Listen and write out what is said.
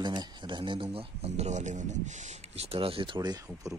मैं रहने दूंगा, अंदर वाले मैंने इस तरह से थोड़े ऊपर।